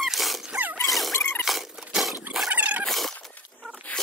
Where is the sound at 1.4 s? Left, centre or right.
Centre.